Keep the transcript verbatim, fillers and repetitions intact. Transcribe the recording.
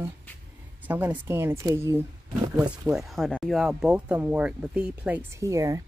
So I'm gonna scan and tell you what's what. Hold on. You all, both of them work, but these plates here.